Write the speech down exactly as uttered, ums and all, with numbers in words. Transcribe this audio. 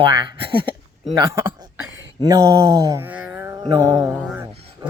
No. No. No.